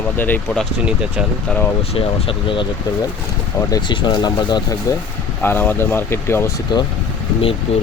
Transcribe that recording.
আমাদের এই প্রোডাক্টটি নিতে চান তারা অবশ্যই আমার সাথে যোগাযোগ করবেন। আমার ডেসক্রিপশনে নাম্বার দেওয়া থাকবে। আর আমাদের মার্কেটটি অবস্থিত মিরপুর।